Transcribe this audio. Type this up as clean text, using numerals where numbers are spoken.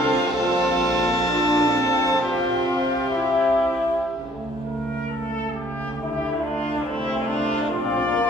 (no speech)